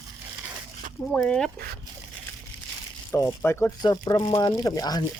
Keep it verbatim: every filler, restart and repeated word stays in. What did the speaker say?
แวบ ต่อไปก็จะประมาณนี้ครับเนี่ยอ่า